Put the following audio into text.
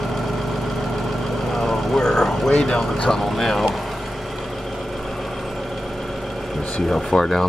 We're way down the tunnel now. Let's see how far down.